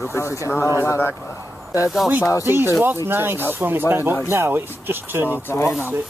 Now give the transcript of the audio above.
These was nice when we spent, but now it's just turned into what's it.